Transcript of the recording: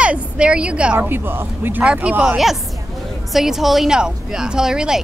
There you go. Our people. We drink Our people, yes. So you totally know. Yeah. You totally relate.